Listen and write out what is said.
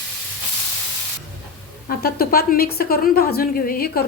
आता तुपात मिक्स करून भाजून घेऊया. हे करून.